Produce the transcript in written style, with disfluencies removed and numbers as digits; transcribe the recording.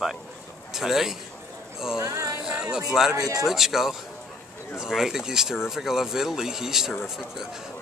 Fight. Today, I love Wladimir Klitschko. I think he's terrific. I love Italy. He's terrific.